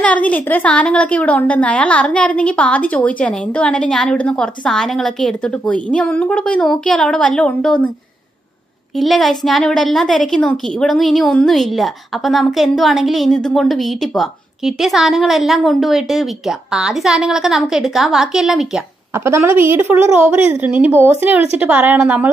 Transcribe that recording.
അറിഞ്ഞില്ല ഇത്രയും സാധനങ്ങളൊക്കെ ഇവിടെ ഉണ്ടെന്ന്. അയാൾ അറിഞ്ഞായിരുന്നെങ്കിൽ പാതി ചോദിച്ചേനെ. എന്തുവാണേലും ഞാൻ ഇവിടുന്ന് കുറച്ച് സാധനങ്ങളൊക്കെ എടുത്തിട്ട് പോയി. ഇനി ഒന്നും കൂടെ പോയി നോക്കിയാൽ അവിടെ വല്ലതും ഉണ്ടോന്ന്. ഇല്ല ഗൈസ്, ഞാനിവിടെ എല്ലാം തിരക്കി നോക്കി, ഇവിടെ ഒന്നും ഇനി ഒന്നുമില്ല. അപ്പം നമുക്ക് എന്തുവാണെങ്കിലും ഇനി ഇതും കൊണ്ട് വീട്ടിൽ പോവാം. കിട്ടിയ സാധനങ്ങളെല്ലാം കൊണ്ടുപോയിട്ട് വിൽക്കാം. പാതി സാധനങ്ങളൊക്കെ നമുക്ക് എടുക്കാം, ബാക്കിയെല്ലാം വിൽക്കാം. അപ്പൊ നമ്മൾ വീട് ഫുള്ള് റോബർ ചെയ്തിട്ടുണ്ട്. ഇനി ബോസിനെ വിളിച്ചിട്ട് പറയണം നമ്മൾ.